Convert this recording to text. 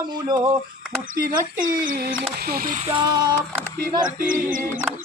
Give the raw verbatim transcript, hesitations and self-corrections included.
ములో పుట్టినట్టి ముత్తు బిడ్డ, పుట్టినట్టి.